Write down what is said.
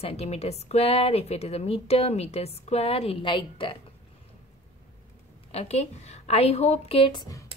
Centimeter square. If it is a meter, meter square, like that. Okay, I hope kids